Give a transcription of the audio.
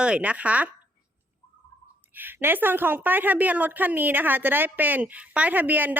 ยนะคะ ในส่วนของป้ายทะเบียนรถคันนี้นะคะ จะได้เป็นป้ายทะเบียน